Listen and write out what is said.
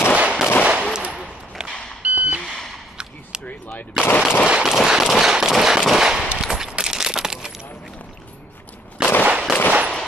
He straight lied to me.